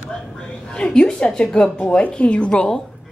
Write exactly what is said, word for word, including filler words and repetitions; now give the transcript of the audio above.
You such a good boy. Can you roll?